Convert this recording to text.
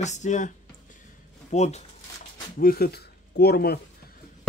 Под выход корма.